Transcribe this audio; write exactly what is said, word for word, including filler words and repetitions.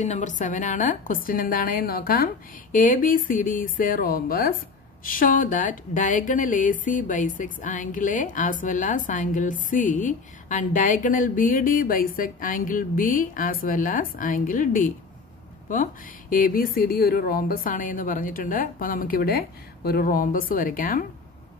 Number seven ആണ്. Question എന്താണെന്ന് നോക്കാം. A B C D is a rhombus. Show that diagonal A C bisects angle A as well as angle C and diagonal B D bisect angle B as well as angle D. അപ്പോൾ A B C D ഒരു rhombus ആണ് എന്ന് പറഞ്ഞിട്ടുണ്ട്. അപ്പോൾ നമുക്കിവിടെ ഒരു rhombus വരയ്ക്കാം.